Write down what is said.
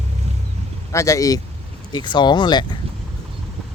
น่าจะอีกสองนั่นแหละ